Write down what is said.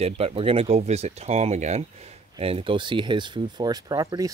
But we're going to go visit Tom again and go see his food forest property.